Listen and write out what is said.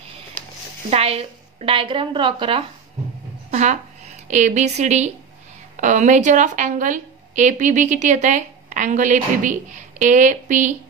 Diagram draw करा. पहा, ABCD, measure of angle APB किती येत आहे? Angle APB, AP.